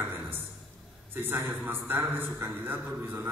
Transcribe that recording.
Cárdenas. 6 años más tarde, su candidato Luis Donaldo.